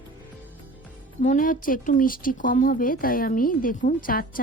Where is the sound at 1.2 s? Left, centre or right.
Left.